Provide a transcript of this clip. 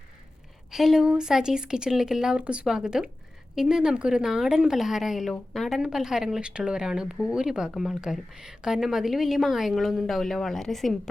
Hello, Saji's കിച്ചണിലേക്ക് എല്ലാവർക്കും സ്വാഗതം. ഇന്ന് നമുക്കൊരു നാടൻ പലഹാരമായല്ലോ. നാടൻ പലഹാരങ്ങൾ ഇഷ്ടമുള്ളവരാണ് ഭൂരിഭാഗം ആൾക്കാരും. കാരണം അതിൽ വലിയ മായങ്ങളൊന്നും ഉണ്ടാവില്ല, വളരെ സിമ്പിൾ.